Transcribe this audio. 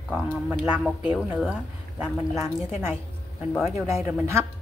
Còn mình làm một kiểu nữa là mình làm như thế này, mình bỏ vô đây rồi mình hấp.